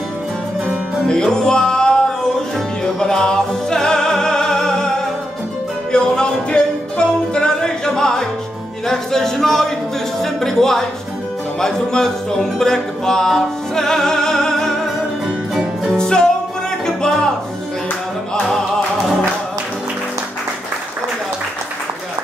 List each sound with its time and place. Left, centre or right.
1.0 s music: centre
8.8 s a sound: centre
10.2 s speech: centre
11.6 s music: centre
15.9 s music: centre
16.8 s speech: centre